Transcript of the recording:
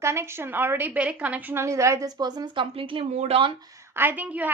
Connection already ಬೇರೆ connection ಅಲ್ಲಿ ಇದ್ದಾರೆ. This person is completely moved on. I think you.